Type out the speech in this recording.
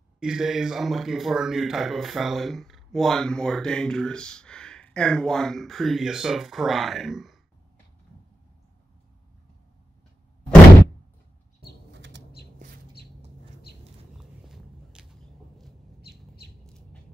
These days, I'm looking for a new type of felon, one more dangerous, and one previous of crime.